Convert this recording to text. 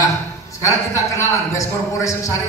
Nah, sekarang kita kenalan Best Corporation Syariah.